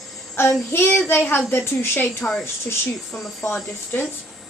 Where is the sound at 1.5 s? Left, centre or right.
Left.